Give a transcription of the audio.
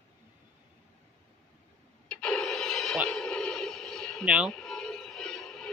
What? No.